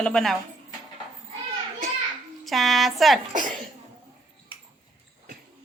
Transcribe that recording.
ચલો બનાવો. 66.